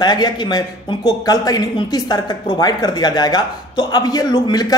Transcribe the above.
गया कि मैं उनको कल तक यानी 29 तारीख तक प्रोवाइड कर दिया जाएगा। तो अब ये लोग मिलकर।